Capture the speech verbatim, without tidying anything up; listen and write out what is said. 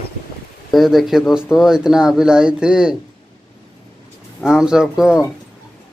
ये देखिए दोस्तों, इतना अभी लाई थी आम सबको।